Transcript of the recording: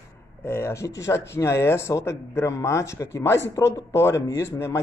A gente já tinha essa outra gramática aqui, mais introdutória mesmo, né?